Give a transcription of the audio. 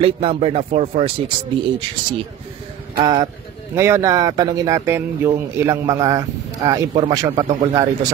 Plate number na 446 DHC. At ngayon na tanungin natin yung ilang mga impormasyon patungkol nga rito sa